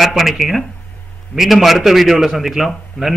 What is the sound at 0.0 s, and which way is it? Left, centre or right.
A man's voice, centre.